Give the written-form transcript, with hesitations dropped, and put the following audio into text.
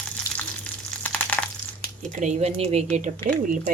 ఇక్కడ ఇవన్నీ వేగేటప్పుడే ఉల్లిపాయ.